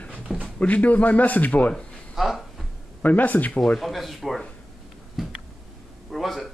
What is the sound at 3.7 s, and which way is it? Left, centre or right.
Speech, centre.